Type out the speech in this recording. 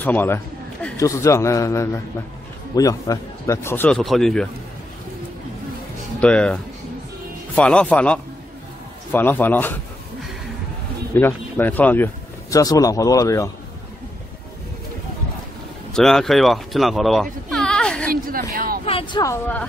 穿嘛，来，就是这样，来来来来来，我跟你讲，来来，掏这个手掏进去，对，反了反了，反了反了，你看，来套上去，这样是不是暖和多了？这样，这样还可以吧？挺暖和的吧？这是定制的棉袄，太丑了。